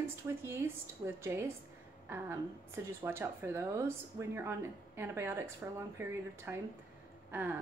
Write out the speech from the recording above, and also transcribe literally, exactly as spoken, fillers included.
With yeast, with Jace. Um, so just watch out for those when you're on antibiotics for a long period of time. Um,